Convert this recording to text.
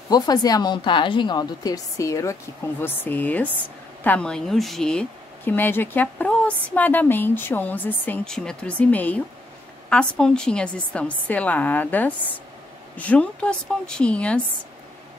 Vou fazer a montagem, ó, do terceiro aqui com vocês, tamanho G, que mede aqui aproximadamente 11 centímetros e meio. As pontinhas estão seladas, junto às pontinhas,